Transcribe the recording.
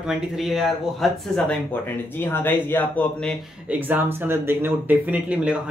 23 है यार, वो हद से ज्यादा इंपॉर्टेंट है। जी हाँ गाइज, ये आपको अपने एग्जाम्स के अंदर देखने को डेफिनेटली मिलेगा।